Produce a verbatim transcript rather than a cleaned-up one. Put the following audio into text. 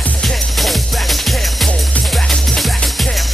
Can't hold back, can't hold back, back, can't.